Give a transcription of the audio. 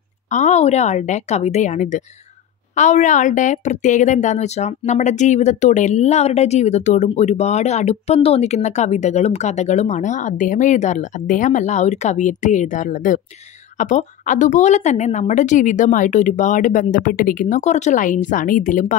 ആ ഒരാളുടെ കവിതയാണിത്. ആ ഒരാളുടെ പ്രത്യേകത എന്താണെന്ന് വെച്ചാൽ നമ്മുടെ ജീവിതത്തോട്, എല്ലാവരുടെ ജീവിതത്തോടും ഒരുപാട് അടുപ്പം തോന്നിക്കുന്ന കവിതകളും കഥകളുമാണ് അദ്ദേഹം എഴുതാറുള്ളത്. അദ്ദേഹമല്ല, ആ ഒരു കവയിത്രി എഴുതാറുള്ളത്. അപ്പോൾ അതുപോലെ തന്നെ നമ്മുടെ ജീവിതമായിട്ട് ഒരുപാട് ബന്ധപ്പെട്ടിരിക്കുന്ന കുറച്ച് ലൈൻസാണ് ഇതിലും.